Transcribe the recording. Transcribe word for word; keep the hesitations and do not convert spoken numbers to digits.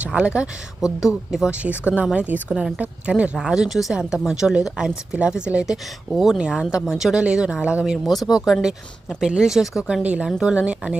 చాలక వద్దు డివోర్స్ చేసుకుందామని తీసుకున్నారంట. కానీ రాజును చూసి అంత మంచోడు లేదు. ఆయన ఫిలాసఫీలు అయితే ఓ నీ అంత మంచోడే లేదు, నాలాగా మీరు మోసపోకండి, పెళ్ళిళ్ళు చేసుకోకండి ఇలాంటి వాళ్ళని అనే.